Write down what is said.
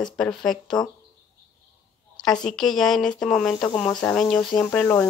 Es perfecto. Así que ya en este momento, como saben, yo siempre lo